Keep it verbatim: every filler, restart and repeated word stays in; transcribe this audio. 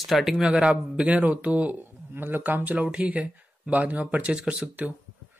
Starting में अगर आप बिगिनर हो तो मतलब काम चलाओ ठीक है, बाद में आप परचेज कर सकते हो।